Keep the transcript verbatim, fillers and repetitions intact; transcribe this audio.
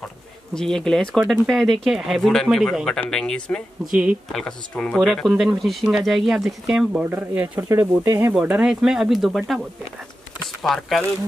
Cotton पे। जी ये glace cotton पे है, देखिए हैवी लुक में डिजाइन बटन रहेंगे इसमें जी, हल्का सा स्टोन पूरा कुंदन फिनिशिंग आ जाएगी। आप देख सकते हैं बॉर्डर, छोटे छोटे बूटे हैं, बॉर्डर है इसमें। अभी दुपट्टा बहुत प्यारा है, स्पार्कल।